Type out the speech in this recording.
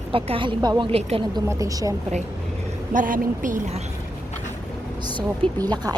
Pagka halimbawang late ka nang dumating, syempre, maraming pila. So, pipila ka.